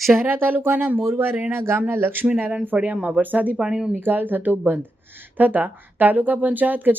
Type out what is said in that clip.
શહેરા તાલુકાના મોરવા રેણા ગામના લક્ષ્મીનારાયણ ફળિયામાં વરસાદી પાણીનો નિકાલ થતો બંધ થતા તાલુકા પંચાયત.